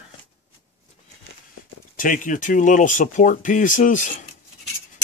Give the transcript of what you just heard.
Take your two little support pieces.